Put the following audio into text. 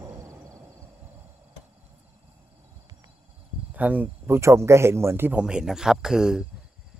ท่านผู้ชมก็เห็นเหมือนที่ผมเห็นนะครับ คือ